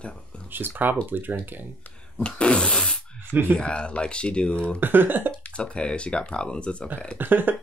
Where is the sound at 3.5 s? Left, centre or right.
Left.